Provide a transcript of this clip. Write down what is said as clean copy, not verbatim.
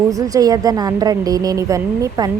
పూజలు చేయొద్దని అనరండి. నేను ఇవన్నీ పని.